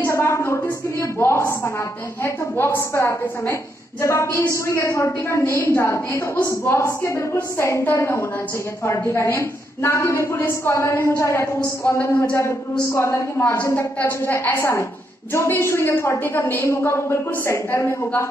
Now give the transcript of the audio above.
जब आप नोटिस के लिए बॉक्स बनाते हैं तो बॉक्स बनाते समय जब आप ये इशूइंग अथॉरिटी का नेम डालते हैं तो उस बॉक्स के बिल्कुल सेंटर में होना चाहिए अथॉरिटी का नेम, ना कि बिल्कुल इस कॉर्नर में हो जाए या तो उस कॉर्नर में हो जाए, बिल्कुल उस कॉर्नर के मार्जिन तक टच हो जाए, ऐसा नहीं। जो भी इशूइंग अथॉरिटी का नेम होगा वो बिल्कुल सेंटर में होगा।